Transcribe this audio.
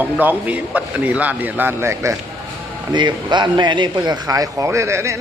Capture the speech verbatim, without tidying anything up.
ของดองมีหมดอันนี้ร้านเนี่ยร้านแรกเลย อันนี้ร้านแม่นี่เพิ่งก็ขายของได้เลยอันนี้.